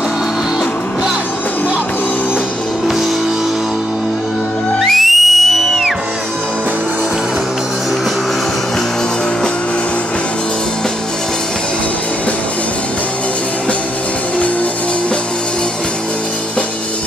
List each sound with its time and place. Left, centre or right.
4.7 s whistle: centre